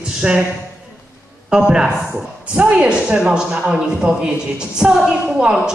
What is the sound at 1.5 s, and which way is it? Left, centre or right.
A man's voice, centre.